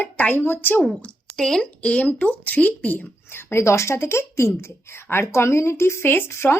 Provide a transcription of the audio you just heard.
Time হচ্ছে 10 AM to 3 PM, মানে 10টা থেকে 3টে। আর community fest from